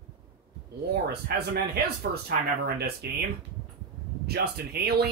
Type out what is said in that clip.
Loris Hezemans, his first time ever in this game. Justin Haley,